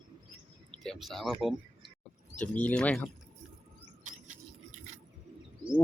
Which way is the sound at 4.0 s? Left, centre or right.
Right.